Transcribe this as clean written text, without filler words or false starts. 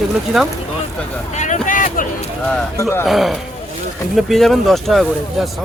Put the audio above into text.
এগুলো কি দাম? 10 টাকা। এগুলো পেয়ে যাবেন 10 টাকা করে। যা।